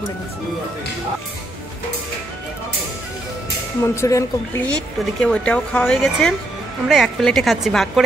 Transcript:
Manchurian complete, ওদিকে ওইটাও খাওয়া হয়ে গেছে। আমরা এক প্লেটে খাচ্ছি, ভাগ করে।